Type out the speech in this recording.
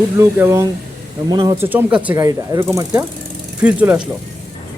Good look এবং মনে হচ্ছে চমকাচ্ছে গাড়িটা, এরকম একটা ফিল চলে আসলো।